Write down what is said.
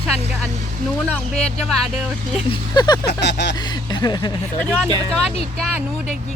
ฉันกับอันหนูน้องเบสจะว่าเด้อสิ สวัสดีจ้า สวัสดีจ้าหนูเด็กหญิง